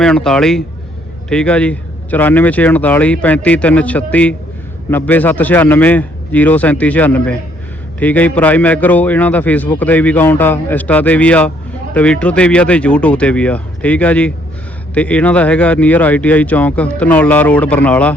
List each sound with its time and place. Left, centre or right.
0.0 s a man's voice: centre